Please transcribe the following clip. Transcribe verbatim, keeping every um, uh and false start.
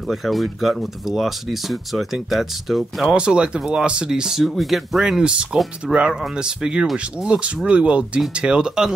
Like how we'd gotten with the Velocity suit, so I think that's dope. Now, also like the Velocity suit, we get brand new sculpt throughout on this figure, which looks really well detailed. Unlike